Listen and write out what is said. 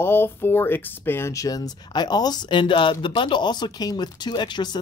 All four expansions. The bundle also came with two extra sets.